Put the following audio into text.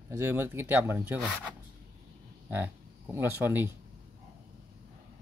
Rơi mất cái tem ở đằng trước rồi. Này, cũng là Sony.